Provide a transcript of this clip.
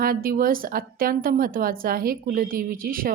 हा दिवस अत्यंत महत्त्वाचा आहे कुलदेवीची.